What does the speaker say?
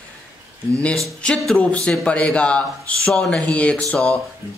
निश्चित रूप से पड़ेगा, 100 नहीं 100।